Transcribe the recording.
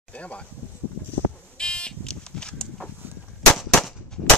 Stand by.